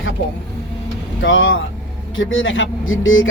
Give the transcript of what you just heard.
ครับผม ก็คลิปนี้นะครับ ยินดี